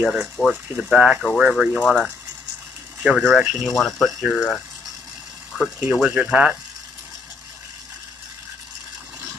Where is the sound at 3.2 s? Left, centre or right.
Centre.